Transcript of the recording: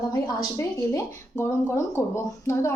দাদাভাই আসবে, এলে গরম গরম করবো, নয়তো।